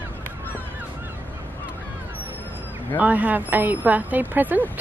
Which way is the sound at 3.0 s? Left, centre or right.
Right.